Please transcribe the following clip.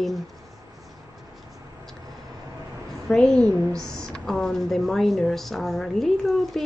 Frames on the miners are a little bit.